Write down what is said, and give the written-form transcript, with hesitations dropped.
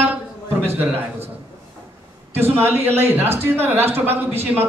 प्रवेश गरेर आएको छ। त्यसो हुनाले यसलाई राष्ट्रियता र राष्ट्रवादको विषयमा।